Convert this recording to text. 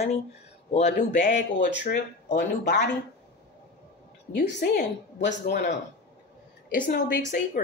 Money or a new bag or a trip or a new body. You seeing what's going on. It's no big secret.